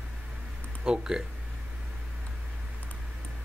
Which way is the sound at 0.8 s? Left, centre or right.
Centre.